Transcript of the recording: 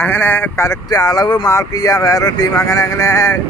അങ്ങനെ കറക്റ്റ് അളവ് മാർക്ക് ചെയ്യാൻ വേറെ ടീം, അങ്ങനെ അങ്ങനെ.